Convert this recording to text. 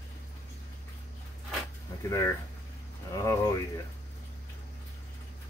Look at there. Oh yeah.